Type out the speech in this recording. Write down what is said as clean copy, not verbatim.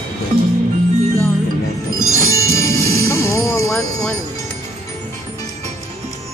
Keep going. Come on, 120.